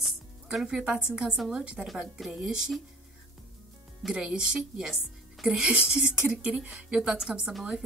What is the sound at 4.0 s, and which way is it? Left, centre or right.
A woman's voice, centre.